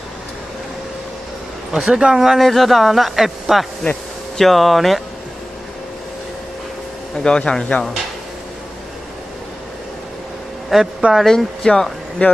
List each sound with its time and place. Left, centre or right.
1.7 s speech: centre
7.2 s speech: centre
10.7 s speech: centre
11.2 s speech: centre
12.2 s speech: left